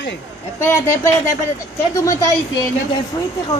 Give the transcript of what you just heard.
Espérate, espérate, espérate. ¿Qué tú me estás diciendo? Que te fuiste con